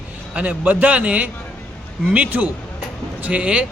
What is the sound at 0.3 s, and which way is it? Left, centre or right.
A man's voice, right.